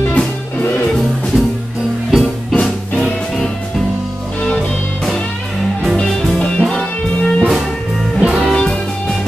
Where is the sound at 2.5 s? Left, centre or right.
Left.